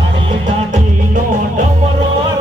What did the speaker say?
દાંડીનો ડમરો.